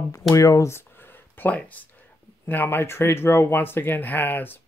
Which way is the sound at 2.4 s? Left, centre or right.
Left.